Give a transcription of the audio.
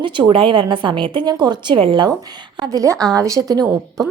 ഒന്ന് ചൂടായി വരുന്ന സമയത്ത് ഞാൻ കുറച്ച് വെള്ളവും അതിൽ ആവശ്യത്തിന് ഉപ്പും.